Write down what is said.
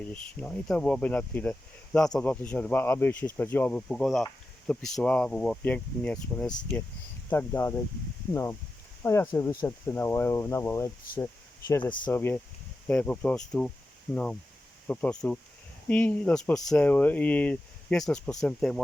No i to byłoby na tyle. Lato 2002, aby się sprawdziło, aby pogoda dopisywała, bo było pięknie, słonecznie, tak dalej. No, a ja sobie wyszedł na ławeczce, siedzę sobie po prostu, no, po prostu i jest rozpoczęte.